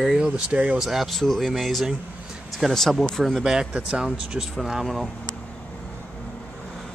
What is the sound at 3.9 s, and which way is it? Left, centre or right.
Speech, centre.